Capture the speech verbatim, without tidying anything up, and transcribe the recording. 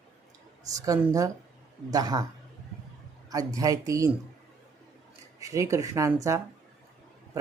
स्कंध दहा, अध्याय तीन, श्रीकृष्णांचा.